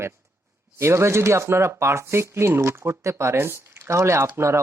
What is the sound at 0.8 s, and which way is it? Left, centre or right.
Speech, right.